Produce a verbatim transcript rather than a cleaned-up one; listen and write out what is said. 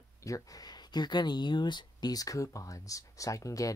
You're, you're gonna use these coupons so I can get